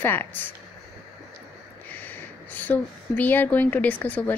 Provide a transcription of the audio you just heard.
Fats. So we are going to discuss over